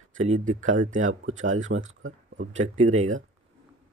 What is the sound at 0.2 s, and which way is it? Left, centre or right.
Speech, right.